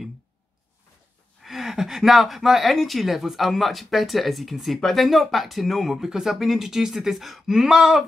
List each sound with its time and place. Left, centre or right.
1.4 s gasp: centre
2.7 s speech: centre